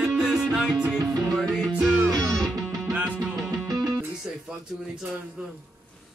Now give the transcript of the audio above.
This 1942. That's cool. Did we say fuck too many times though?